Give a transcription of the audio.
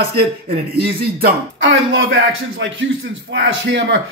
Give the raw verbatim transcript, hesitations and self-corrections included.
And an easy dunk. I love actions like Houston's flash hammer.